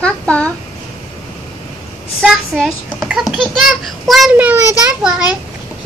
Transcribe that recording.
Papa, sausage, cupcake, and watermelon. That's why.